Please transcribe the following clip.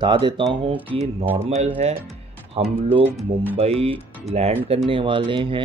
बता देता हूँ कि नॉर्मल है। हम लोग मुंबई लैंड करने वाले हैं।